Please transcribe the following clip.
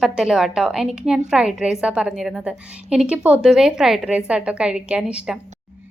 പത്തലും കേട്ടോ. ഞാൻ ഫ്രൈഡ് റൈസാണ് പറഞ്ഞിരുന്നത്. എനിക്ക് പൊതുവേ ഫ്രൈഡ് റൈസാട്ടോ കഴിക്കാൻ ഇഷ്ടം.